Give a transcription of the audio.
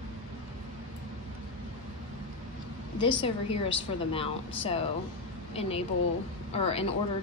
This over here is for the mount, so enable, or in order